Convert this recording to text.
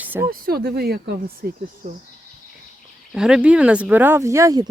Ось, о, диви, яка висить, ось, о. Грибів назбирав, ягід.